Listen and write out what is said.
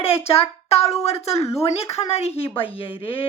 येड्याच्या टाळूवरच लोणी खाणारी ही बाई आहे रे.